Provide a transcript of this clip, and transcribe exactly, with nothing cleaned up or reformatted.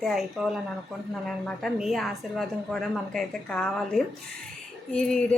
అయిపోవాలని అనుకుంటున్నాను అనమాట. మీ ఆశీర్వాదం కూడా మనకైతే కావాలి. ఈ వీడియో.